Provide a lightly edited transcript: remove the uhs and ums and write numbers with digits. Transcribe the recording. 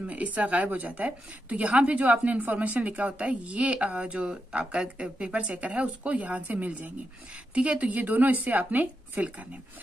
हिस्सा गायब हो जाता है। तो यहाँ पे जो आपने इन्फॉर्मेशन लिखा होता है ये जो आपका पेपर चेकर है उसको यहाँ से मिल जाएंगे, ठीक है। तो ये दोनों हिस्से आपने फिल करने।